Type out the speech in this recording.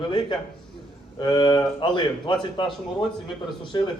Велике. Але в 2021 році ми пересушили.